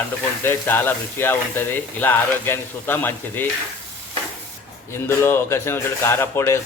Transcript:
వండుకుంటే చాలా రుచిగా ఉంటుంది. ఇలా ఆరోగ్యానికి సుతా మంచిది. ఇందులో ఒక చెంచాడు కారపొడి.